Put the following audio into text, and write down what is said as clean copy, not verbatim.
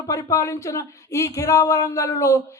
పరిపాలించిన ఈ ఖిలా వరంగల్లో.